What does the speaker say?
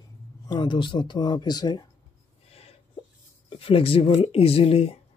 हाँ दोस्तों, तो आप इसे फ्लेक्सिबल इजीली।